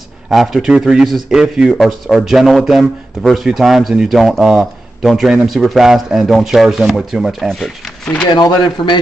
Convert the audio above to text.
After 2 or 3 uses, if you are gentle with them the first few times and you don't drain them super fast and don't charge them with too much amperage. Again, all that information.